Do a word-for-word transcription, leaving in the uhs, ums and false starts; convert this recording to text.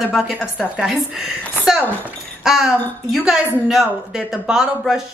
Bucket of stuff, guys. So um, you guys know that the bottle brush